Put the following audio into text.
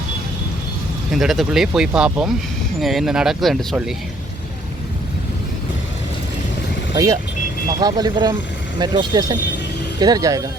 இந்த இடத்துக்குள்ளேயே போய் பார்ப்போம் என்ன நடக்குதுன்னு சொல்லி. ஐயா, மகாபலிபுரம் மெட்ரோ ஸ்டேஷன் किधर जाएगा?